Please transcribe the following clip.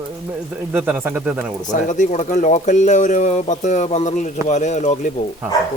ഇത് തന്നെ സംഘത്തിൽ തന്നെ കൊടുക്കും. സംഘത്തിൽ കൊടുക്കാൻ ലോക്കലിൽ ഒരു 10-12 ലിറ്റർ പാല് ലോക്കലിൽ പോകും.